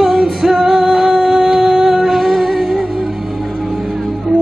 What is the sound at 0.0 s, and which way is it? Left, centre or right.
Music, centre.